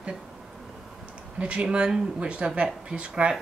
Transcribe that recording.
The treatment which the vet prescribed.